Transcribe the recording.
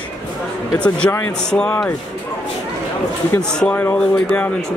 It's a giant slide. You can slide all the way down into